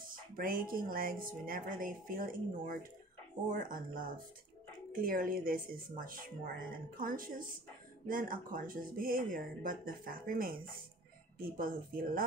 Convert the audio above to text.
Breaking legs whenever they feel ignored or unloved. Clearly, this is much more an unconscious than a conscious behavior, but the fact remains. People who feel loved